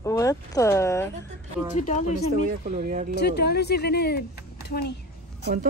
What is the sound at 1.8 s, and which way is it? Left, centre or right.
Speech, left.